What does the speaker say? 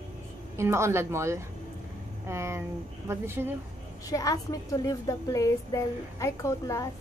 In Maunlad Mall. And what did she do? She asked me to leave the place, then I quote na.